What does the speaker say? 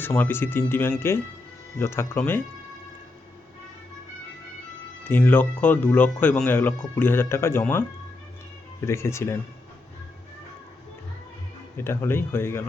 সোমাপিসি তিনটি ব্যাংকে যথাক্রমে 3 লক্ষ, 2 লক্ষ এবং 1,20,000 টাকা জমা রেখেছিলেন। এটা হলেই হয়ে গেল।